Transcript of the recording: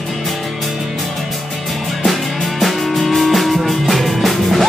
(no speech)